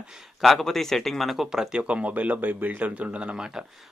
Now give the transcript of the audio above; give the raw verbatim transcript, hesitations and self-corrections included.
కాకపోతే ఈ సెట్టింగ్ మనకు ప్రతి ఒక్క మొబైల్లో బై బిల్ట్ ఉంటుందన్నమాట.